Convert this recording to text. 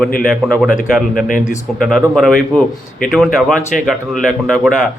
ఇవన్నీ లేకుండా కూడా అధికారులు నిర్ణయం తీసుకుంటున్నారు. మరోవైపు ఎటువంటి అవాంఛనీయ ఘటనలు లేకుండా కూడా.